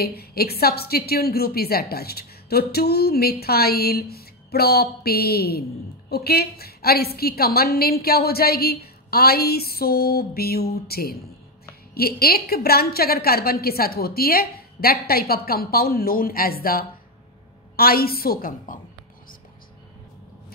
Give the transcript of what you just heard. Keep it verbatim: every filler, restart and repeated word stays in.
एक substituent group is attached, तो two methyl propane. Okay, और इसकी कॉमन नेम क्या हो जाएगी? आइसोब्यूटेन। ये एक ब्रांच अगर कार्बन के साथ होती है, that type of compound known as the iso compound.